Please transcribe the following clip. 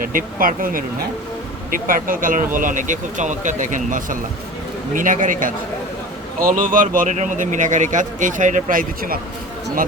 Deep purple maroon, হ্যাঁ, deep purple colour বলে অনেকে, খুব চমৎকার দেখেন মাশাআল্লাহ, মিনাকারি কাজ, অল ওভার বডিটার মধ্যে মিনাকারি কাজ। এই শাড়িটার প্রাইস দিচ্ছি মাত্র।